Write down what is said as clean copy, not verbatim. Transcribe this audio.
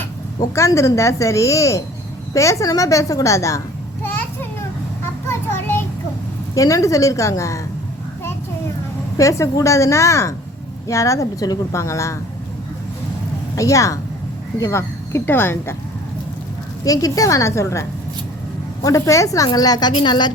உட்காந்துருந்தா சரி, பேசணுமா பேசக்கூடாதா? பேசணும். அப்பா சொல்லிருக்கும். என்னன்னு சொல்லியிருக்காங்க? பேசணும். பேசக்கூடாதுன்னா யாராவது அப்படி சொல்லி கொடுப்பாங்களா? ஐயா இங்கே வா, கிட்ட வா என்கிட்ட. என் கிட்ட வா, நான் சொல்கிறேன். உன்கிட்ட பேசுகிறாங்கல்ல கவி நல்லா.